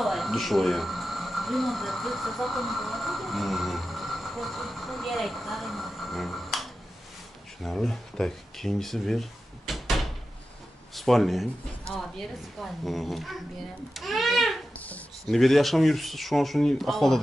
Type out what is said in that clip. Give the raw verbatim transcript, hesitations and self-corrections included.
Душевой. Remont etsa, законный bo'ladi. Pul kerak-da remont. Tushunarli. Так, keyingisi bu yer спальня. Ha, bu yeri спальня. Bu yeri. Endi bu yerda yashab yuribsiz, shu an shunday ahvolda.